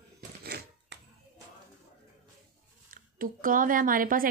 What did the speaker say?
तो कर्व है हमारे पास।